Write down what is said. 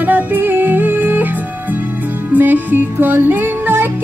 A ti, México lindo.